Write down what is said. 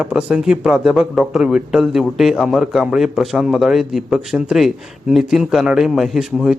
प्रसंगी प्राध्यापक डॉक्टर विठ्ठल दिवटे, अमर कांबळे, प्रशांत मदाळे, दीपक शिंत्रे, नितीन कानडे, महेश मोहिते.